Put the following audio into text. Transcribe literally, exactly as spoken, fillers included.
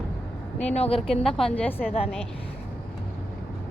నేను ఒకరి కింద పనిచేసేదాన్ని.